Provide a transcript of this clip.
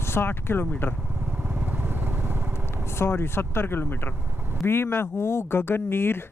60 kilometre, sorry 70 kilometre. अभी मैं हूँ गगननीर।